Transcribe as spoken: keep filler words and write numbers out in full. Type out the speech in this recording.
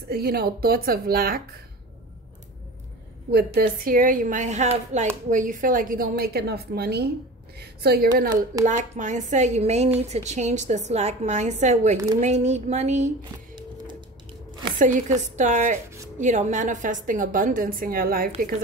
You know, thoughts of lack with this here. You might have like where you feel like you don't make enough money. So you're in a lack mindset. You may need to change this lack mindset where you may need money, so you could start, you know, manifesting abundance in your life, because